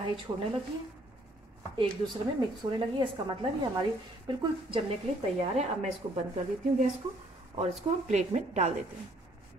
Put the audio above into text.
छोड़ने लगी है, एक दूसरे में मिक्स होने लगी है। इसका मतलब ये हमारी बिल्कुल जमने के लिए तैयार है। अब मैं इसको बंद कर देती हूँ गैस को और इसको हम प्लेट में डाल देते हैं।